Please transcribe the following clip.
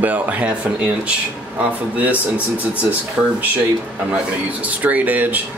About half an inch off of this, and since it's this curved shape, I'm not going to use a straight edge.